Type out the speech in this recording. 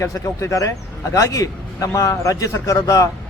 ಕೆಲಸಕ್ಕೆ ಹೋಗ್ತಿದ್ದಾರೆ. ಹಾಗಾಗಿ ನಮ್ಮ ರಾಜ್ಯ ಸರ್ಕಾರದ